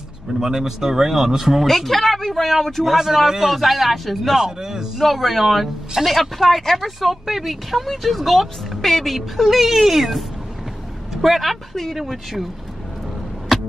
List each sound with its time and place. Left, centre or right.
0.4 s speech: centre
1.7 s a woman's voice: centre
2.8 s speech: centre
4.4 s speech: centre
5.0 s speech: centre
9.5 s a woman's voice: centre
12.0 s speech: centre
13.5 s music: centre